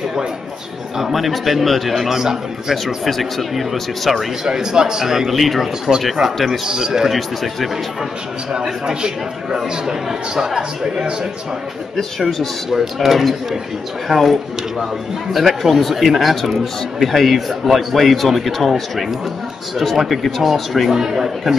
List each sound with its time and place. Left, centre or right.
1.1 s a man's voice: centre
2.0 s speech: centre
2.7 s a man's voice: centre
4.5 s a man's voice: right
5.3 s a man's voice: centre
6.7 s speech: centre
7.1 s a man's voice: centre
10.3 s speech: centre
12.3 s a man's voice: centre
15.3 s a man's voice: centre
20.9 s speech: centre